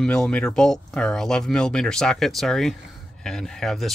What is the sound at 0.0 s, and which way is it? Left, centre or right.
Speech, centre.